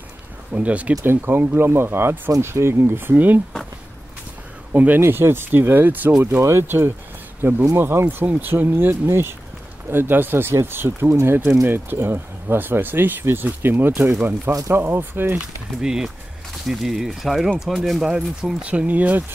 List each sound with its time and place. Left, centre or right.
0.5 s speech: centre
1.0 s speech: right
4.7 s speech: right
6.4 s speech: right
15.8 s speech: centre